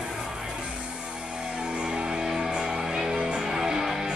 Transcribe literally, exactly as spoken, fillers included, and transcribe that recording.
(no speech)